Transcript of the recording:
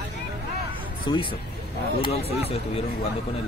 Suizo. Fútbol suizo estuvieron jugando con el